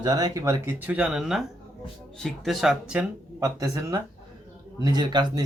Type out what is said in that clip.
যারা একেবারে কিচ্ছু জানেন না, শিখতে চাচ্ছেন, পারতেছেন না, নিজের কাজ।